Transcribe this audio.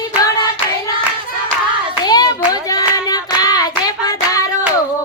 ભોળા કૈલાસવાસી. ભોજન કાજે પધારો.